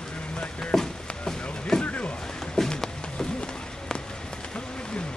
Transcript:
Doing back there? No, neither do I.